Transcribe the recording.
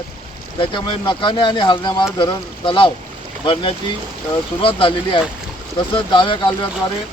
त्याच्यामुळे नकाने आणि हरण्यामाळ धरण तलाव भरण्याची सुरुवात झालेली आहे. तसंच डाव्या कालव्याद्वारे.